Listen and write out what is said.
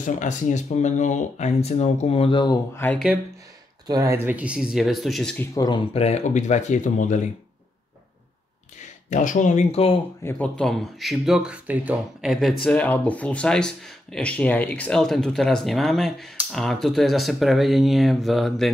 Som asi nespomenul ani cenovku modelu HiCap, ktorá je 2900 českých korún pre obidva tieto modely. Ďalšou novinkou je potom Sheepdog v tejto EDC alebo full size, ešte je aj XL, ten tu teraz nemáme. A toto je zase prevedenie v